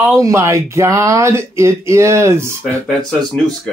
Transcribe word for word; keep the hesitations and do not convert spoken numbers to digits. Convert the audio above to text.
Oh my God, it is. That that says Nuska.